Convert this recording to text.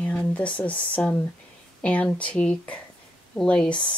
And this is some antique lace.